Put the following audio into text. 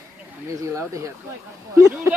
And is he allowed to hit?